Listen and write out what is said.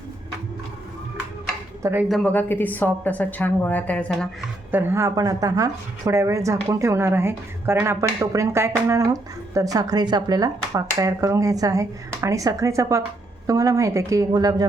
तर एकदम बघा किती सॉफ्ट असा छान गोळा तयार झाला. तर हा आपण आता हा थोड्या वेळ झाकून ठेवणार आहे, कारण आपण तोपर्यंत काय करणार आहोत, तर साखरेचा आपल्याला पाक तयार करून घ्यायचा आहे. आणि साखरेचा पाक तुम्हाला माहीत आहे की गुलाबजाम.